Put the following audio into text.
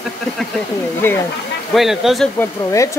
Me llegan. Bueno, entonces, buen provecho.